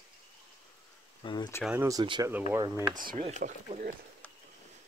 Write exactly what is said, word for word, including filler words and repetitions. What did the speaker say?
And the channels and shit the water made's really fucking weird.